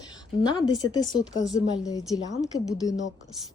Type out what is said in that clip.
На 10 сотках земельної ділянки будинок.